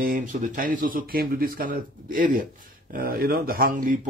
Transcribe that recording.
So the Chinese also came to this kind of area. You know, the Hang Li.